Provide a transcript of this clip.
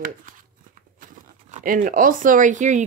And also right here, you